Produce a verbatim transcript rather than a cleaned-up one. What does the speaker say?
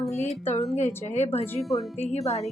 चांगली तळून घ्यायची आहे. भजी कोणतीही बारीक.